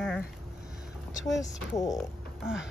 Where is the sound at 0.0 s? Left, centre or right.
Centre.